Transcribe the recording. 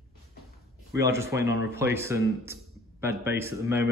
We are just waiting on a replacement bed base at the moment.